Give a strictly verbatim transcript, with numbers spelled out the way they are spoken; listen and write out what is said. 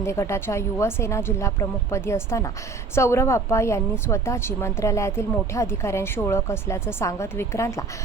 गटाच्या युवा सेना जिल्हा प्रमुखपदी असताना सौरभ आप्पा यांनी स्वतःची मंत्रालयातील मोठ्या अधिकाऱ्यांशी ओळख असल्याचं सांगत विक्रांतला.